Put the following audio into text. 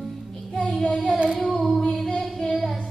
Que caiga ya la lluvia y deje las